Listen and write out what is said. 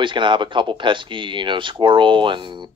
going to have a couple pesky, squirrel and